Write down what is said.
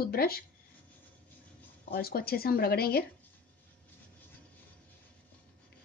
Toothbrush और इसको अच्छे से हम रगड़ेंगे।